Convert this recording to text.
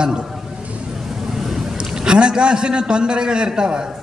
ಒಂದು ಹಣಕಾಸಿನ ತೊಂದರೆಗಳಿರ್ತಾವ.